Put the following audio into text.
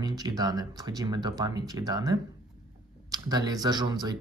Pamięć i dane. Wchodzimy do pamięć i dane. Dalej zarządzaj.